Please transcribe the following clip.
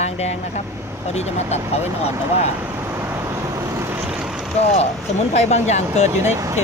างแดงนะครับ พอดีจะมาตัดเขาเอ็นอ่อนแต่ว่า ก็สมุนไพรบางอย่างเกิดอยู่ในเข